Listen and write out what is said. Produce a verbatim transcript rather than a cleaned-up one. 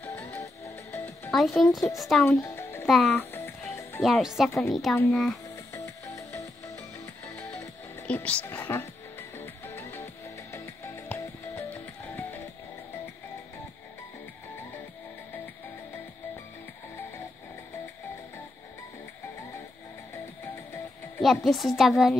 I think it's down there. Yeah, it's definitely down there. Oops. Yeah, this is definitely.